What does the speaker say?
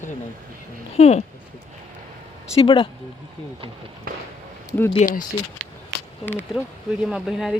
હું સીબડા દૂધિયા હશે. તો મિત્રો, વિડીયોમાં બન્યા.